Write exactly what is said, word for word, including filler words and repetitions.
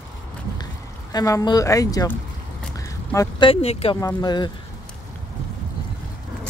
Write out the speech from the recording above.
ហើយមកមើលអីចុះមកទិញឯក៏មកមើល។